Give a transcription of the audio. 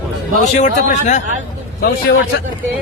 भाऊ, शेवटचा प्रश्न. भाऊ, शेवटचा.